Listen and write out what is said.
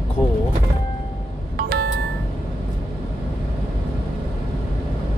こう。